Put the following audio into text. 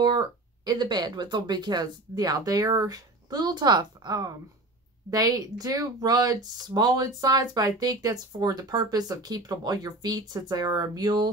Or in the bed with them because, yeah, they are a little tough. They do run small in size, but I think that's for the purpose of keeping them on your feet since they are a mule.